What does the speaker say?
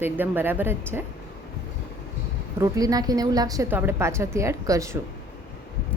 તો એકદમ બરાબર જ છે. રોટલી નાખીને એવું લાગશે તો આપણે પાછળથી એડ કરશું.